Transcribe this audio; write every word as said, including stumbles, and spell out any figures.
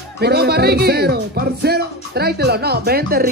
Mi compa Ricky. Parcero, parcero. Tráetelo, no, vente, Ricky.